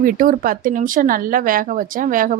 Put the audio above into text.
விட்டு ஒரு 10 நிமிஷம் நல்லா வேக வச்சேன். வேக.